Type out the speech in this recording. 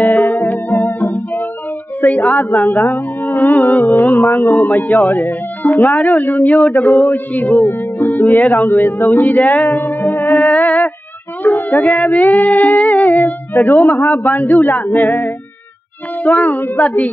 စိတ်အားသန်သန်မန်ကိုမလျှော့တယ်ငါတို့လူမျိုးတကူရှိဖို့သူရဲကောင်းတွေစုံကြီးတယ်တကယ်ပဲတတို့မဟာဗန္ဓုလနဲ့စွမ်းတတ္တိ။